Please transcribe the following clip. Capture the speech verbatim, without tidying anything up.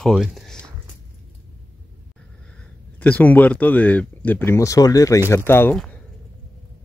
Jóvenes. Este es un huerto de, de Primosole reinjertado.